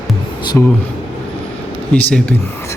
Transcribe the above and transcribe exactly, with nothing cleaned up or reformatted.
So, E seven.